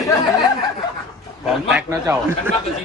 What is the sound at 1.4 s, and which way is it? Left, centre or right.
A man's voice, centre.